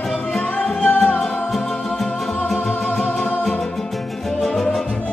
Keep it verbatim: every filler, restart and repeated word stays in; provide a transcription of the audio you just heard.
Diablo.